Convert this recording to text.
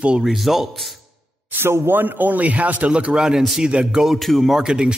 Results. So one only has to look around and see the go-to marketing.